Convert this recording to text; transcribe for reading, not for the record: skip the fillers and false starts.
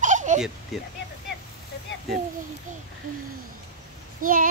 ទៀតទៀត ទៀតទៀតទៀត។ ទៀត។